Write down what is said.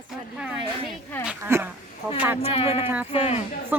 ถ่ายอันนี้ค่ะ ขอฝากช่องด้วยนะคะเฟื่องเฟื่อง